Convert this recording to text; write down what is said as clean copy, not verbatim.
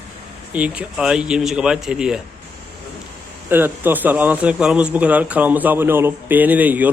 İlk ay 20 GB hediye. Evet dostlar, anlatacaklarımız bu kadar. Kanalımıza abone olup beğeni ve yorum.